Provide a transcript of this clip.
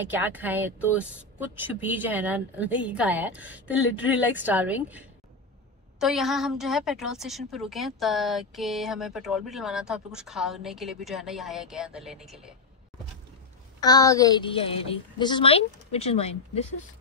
क्या खाएं, तो कुछ भी जो है ना नहीं खाया है, तो literally like starving. तो यहाँ हम जो है पेट्रोल स्टेशन पर रुके हैं ताकि हमें पेट्रोल भी डलवाना था और फिर कुछ खाने के लिए भी जो है ना यहाँ गया अंदर लेने के लिए। आ गई जी, आई जी। This is mine, which is mine, this is।